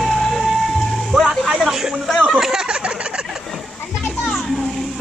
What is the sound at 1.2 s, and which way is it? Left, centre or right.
Music, centre.